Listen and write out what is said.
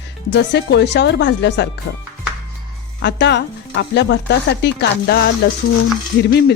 जसे कोळशावर भाजल्यासारखं. आता आपल्या भरतासाठी कांदा, लसूण, हिरवी मिरची.